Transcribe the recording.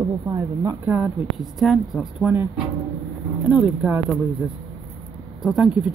Double 5 on that card, which is 10, so that's 20. And all the other cards are losers. So thank you for